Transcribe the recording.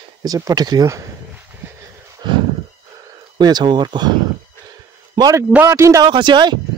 यो चाहिँ पटेक्री हो। उहाँ छ अर्को बडा तिनवटा हो खसी है।